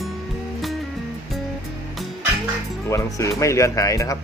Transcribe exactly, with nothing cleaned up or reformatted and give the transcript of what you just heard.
ตัวหนังสือไม่เลือนหายนะครับ